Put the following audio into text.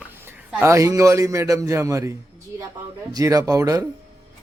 આ હિંગવાળી મેડમ છે અમારી. જીરા પાવડર. જીરા પાવડર.